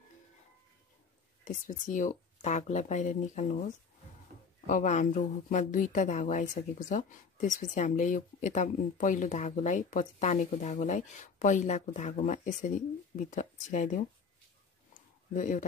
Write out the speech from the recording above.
त्यसपछि यो धागोलाई बाहिर निकाल्नुहोस्। अब हाम्रो हुकमा दुईटा धागो आइसकेको छ। त्यसपछि हामीले यो यता पहिलो धागोलाई पछि तानेको धागोलाई पहिलाको धागोमा यसरी भित्र छिराइदिउँ। यो एउटा।